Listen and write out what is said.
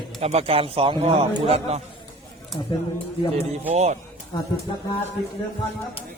กรรมการสองก็ภูรัตน์เนาะ เป็นเหลี่ยม เจดีโพด ติดราคาติดเดิมพันครับ